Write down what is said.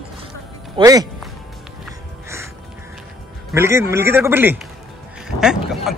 ओए मिल गई तेरे को बिल्ली? हैं?